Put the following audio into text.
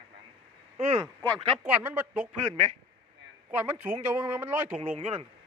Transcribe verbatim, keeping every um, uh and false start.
เออก้อนกับก้อนมันบ่ตกพื้นไหม ก้อนมันสูงจะว่ามันลอยถงลงอยู่นั่น